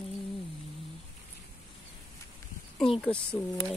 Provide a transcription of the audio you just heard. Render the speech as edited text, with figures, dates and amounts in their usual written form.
นี่ก็สวย